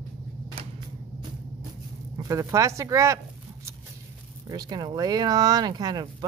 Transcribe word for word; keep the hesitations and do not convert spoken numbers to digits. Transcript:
And for the plastic wrap, we're just gonna lay it on and kind of